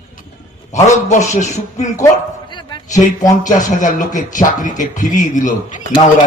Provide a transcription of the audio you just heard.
ভারতবর্ষের supreme court সেই 50,000 লোকের চাকরিকে ফিরিয়ে দিল না, ওরা।